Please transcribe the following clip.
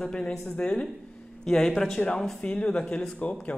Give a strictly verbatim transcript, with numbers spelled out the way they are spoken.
Dependências dele. E aí, para tirar um filho daquele scope, que é o